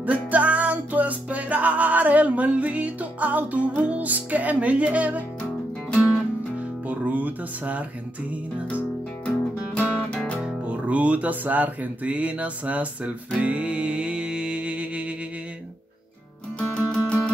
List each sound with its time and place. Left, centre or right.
0.0 s music: right
6.9 s music: right
9.8 s music: left
10.4 s speech: right
16.5 s music: left